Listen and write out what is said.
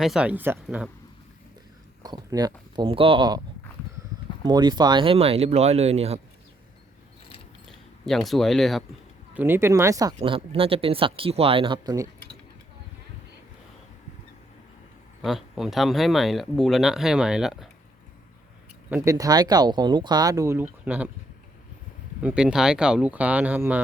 ให้ใส่อีกนะครับ เนี่ยผมก็ modify ให้ใหม่เรียบร้อยเลยเนี่ยครับ อย่างสวยเลยครับ ตัวนี้เป็นไม้สักนะครับ น่าจะเป็นสักขี้ควายนะครับ ตัวนี้ อ่ะผมทำให้ใหม่ละบูรณะให้ใหม่ละ มันเป็นท้ายเก่าของลูกค้าดูลูกนะครับ มันเป็นท้ายเก่าลูกค้านะครับมา